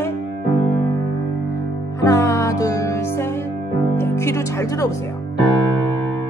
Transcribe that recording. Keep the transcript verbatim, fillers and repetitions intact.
하나, 둘, 셋. 네, 귀로 잘 들어보세요.